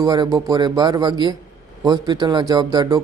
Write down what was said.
ગુરુવારે બપોરે 12 વાગ્યે હોસ્પિટલના જવાબદાર.